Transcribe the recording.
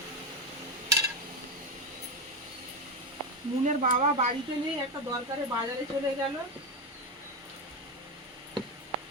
মুনের বাবা বাড়িতে নেই, একটা দরকারে বাজারে চলে গেল।